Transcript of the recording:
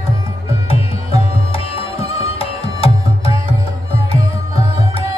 (no speech)